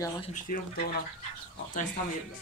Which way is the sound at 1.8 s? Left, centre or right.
Left.